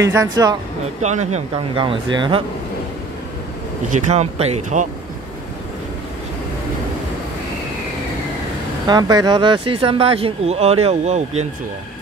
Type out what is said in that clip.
03次哦，高那系统刚刚的时间哈，以及看北投，看北投的 C38型526525编组哦。